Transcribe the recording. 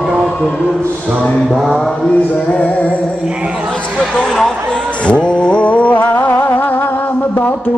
About to whip somebody's ass. The lights quit going off, please. Oh, I'm about to.